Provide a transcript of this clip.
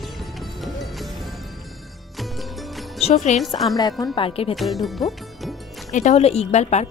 So friends, আমরা এখন পার্কের ভেতরে ঢুকবো। এটা হলো ইকবাল পার্ক।